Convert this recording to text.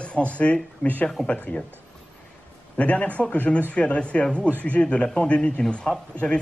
Français, mes chers compatriotes, la dernière fois que je me suis adressé à vous au sujet de la pandémie qui nous frappe, j'avais